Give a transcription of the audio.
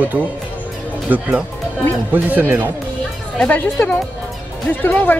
Photo de plat. Oui. On positionne les lampes. Et ben justement, on va le